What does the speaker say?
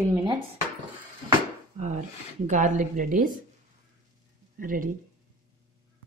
Minutes, our garlic bread is ready.